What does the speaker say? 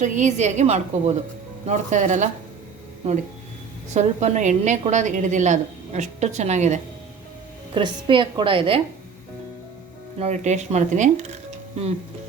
ಈಸಿಯಾಗಿ ಮಾಡ್ಕೋಬೋದು. ನೋಡ್ತಾ ಇದ್ದೀರಲ್ಲ ನೋಡಿ, ಸ್ವಲ್ಪನೂ ಎಣ್ಣೆ ಕೂಡ ಹಿಡ್ದಿಲ್ಲ ಅದು, ಅಷ್ಟು ಚೆನ್ನಾಗಿದೆ, ಕ್ರಿಸ್ಪಿಯಾಗಿ ಕೂಡ ಇದೆ. ನೋಡಿ, ಟೇಸ್ಟ್ ಮಾಡ್ತೀನಿ.